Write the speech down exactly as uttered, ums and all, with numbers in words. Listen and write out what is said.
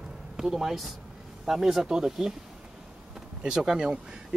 Tudo mais. Tá a mesa toda aqui. Esse é o caminhão.